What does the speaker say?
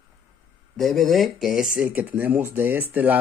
DVD, que es el que tenemos de este lado.